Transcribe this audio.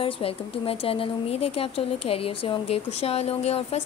Welcome to my channel. उम्मीद है कि आप सब लोग खैरियत से होंगे, खुशहाल होंगे और फर्स्ट।